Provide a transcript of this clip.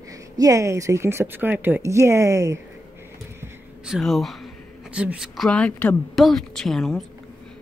Yay! So you can subscribe to it. Yay! So, subscribe to both channels.